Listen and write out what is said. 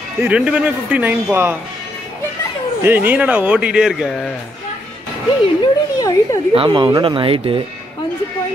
ஏய் ரெண்டு பேருமே 59 பா. ஏய் நீ என்னடா ஓட்டிட்டே இருக்க? என்னோட நீ ஹைட் அதிகம். ஆமா உன்னோட நான் ஹைட்டு 5.